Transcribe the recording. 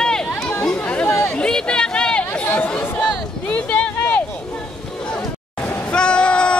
Libérez! Libérez!